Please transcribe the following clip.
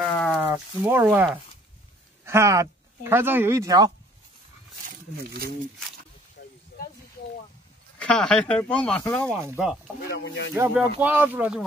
啊，small one，哈，开张又一条。看，还要帮忙拉网的，不要挂住了就。